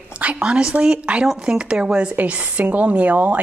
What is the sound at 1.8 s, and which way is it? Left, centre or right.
A woman's voice, right.